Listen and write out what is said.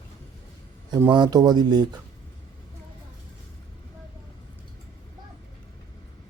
Manitoba the lake.